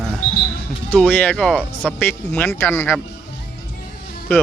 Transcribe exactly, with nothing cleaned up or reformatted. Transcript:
ตู้แอร์ก็สเปคเหมือนกันครับ